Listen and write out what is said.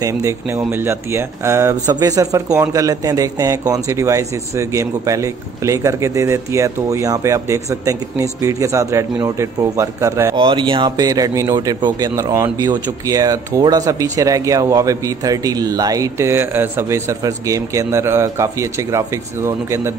Same देखने को मिल जाती है। सबवे सर्फर को ऑन कर लेते हैं, देखते हैं कौन सी डिवाइस इस गेम को पहले प्ले करके दे देती है। तो यहाँ पे आप देख सकते हैं कितनी स्पीड के साथ Redmi Note 8 Pro work कर रहा है और यहाँ पे Redmi Note 8 Pro के अंदर ऑन भी हो चुकी है। थोड़ा सा पीछे रह गया Huawei P30 Lite Subway Surfers game के अंदर। काफ़ी अच्छे ग्राफिक्स दोनों के अंदर।